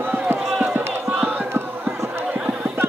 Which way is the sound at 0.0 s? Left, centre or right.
Right.